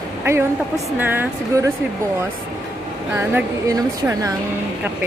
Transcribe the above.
Ayun, tapos na. Siguro si boss, nag-iinom siya ng kape.